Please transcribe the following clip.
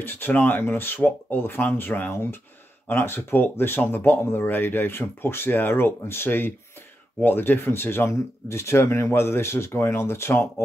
Tonight I'm going to swap all the fans round and actually put this on the bottom of the radiator and push the air up and see what the difference is. I'm determining whether this is going on the top.